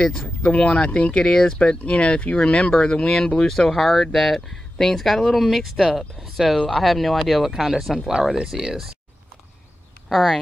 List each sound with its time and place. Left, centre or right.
0.6 s speech: centre
10.0 s speech: centre